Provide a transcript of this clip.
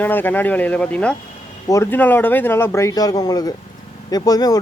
அந்த கண்ணாடி வளையல் பார்த்தீங்கன்னா ஒரிஜினலோடவே இது நல்லா பிரைட்டாக இருக்கும் உங்களுக்கு. எப்போதுமே.